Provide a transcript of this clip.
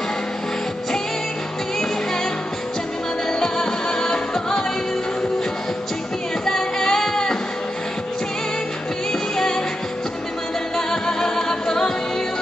Take me and tell me my love for you. Take me as I am. Take me and tell me my love for you.